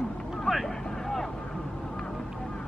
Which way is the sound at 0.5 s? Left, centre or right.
Left.